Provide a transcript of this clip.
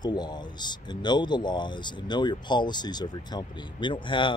Laws and know the laws and know your policies of your company. We don't have